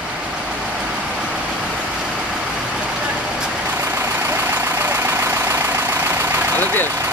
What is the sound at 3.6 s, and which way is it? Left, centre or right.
Vehicle, right.